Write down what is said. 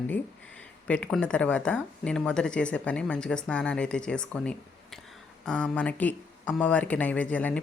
పెట్టుకున్న తర్వాత నేను మొదట చేసే పని మంచిగా స్నానాలు అయితే చేసుకొని మనకి అమ్మవారికి నైవేద్యాలన్నీ.